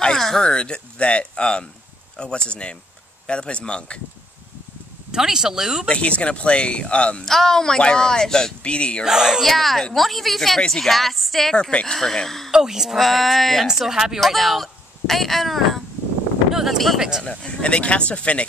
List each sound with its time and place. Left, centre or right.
0.0 s a sound: centre
0.4 s speech: centre
5.1 s speech: centre
5.9 s speech: left
7.2 s speech: centre
9.0 s speech: centre
9.5 s speech: centre
12.4 s speech: centre
13.0 s speech: centre
13.7 s speech: centre
17.2 s speech: centre